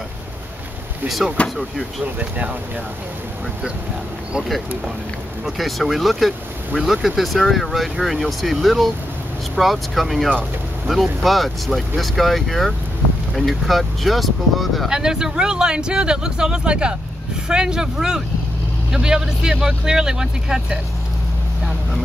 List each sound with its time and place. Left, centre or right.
1.4 s speech: left
2.1 s speech: right
5.4 s speech: centre
14.9 s speech: centre